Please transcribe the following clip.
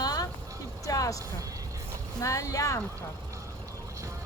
На підтяжках, на лямках.